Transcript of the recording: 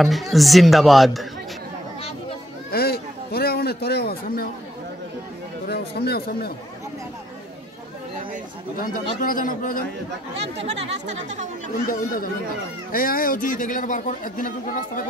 জিন্দাবাদ। এই তোরে আও না, তোরে আও, সামনে আও, তোরে আও, সামনে আও, সামনে আও। যান যান, আপনারা যান, আপনারা যান। উনটা যান। এই আয় অজিত, এগুলার বার কর, একদিন একদিন করে রাস্তা।